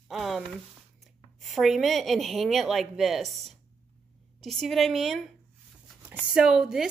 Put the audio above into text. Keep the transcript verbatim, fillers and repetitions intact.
um, frame it and hang it like this. Do you see what I mean? So this